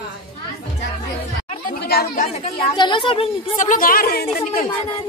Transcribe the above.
चलो सब लोग निकलो, सब लोग आ रहे हैं, अंदर निकल।